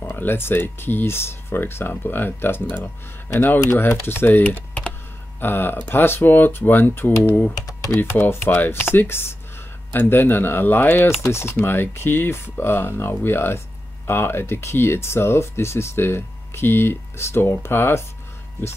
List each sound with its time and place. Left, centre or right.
0.0 s speech: left
7.6 s typing: left
8.0 s speech: left